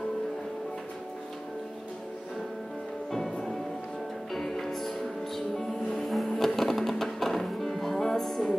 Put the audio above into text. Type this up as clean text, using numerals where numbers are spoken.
To dream impossible.